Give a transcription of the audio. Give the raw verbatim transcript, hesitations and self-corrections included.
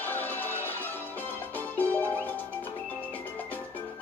(no speech)